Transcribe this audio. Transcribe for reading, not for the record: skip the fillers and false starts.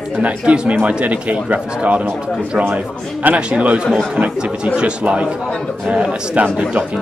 And that gives me my dedicated graphics card and optical drive, and actually loads more connectivity, just like a standard docking.